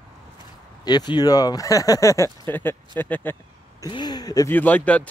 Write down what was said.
If you'd like that